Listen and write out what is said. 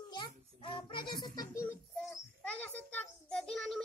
प्रजासत्ताक दिनानिमित्त.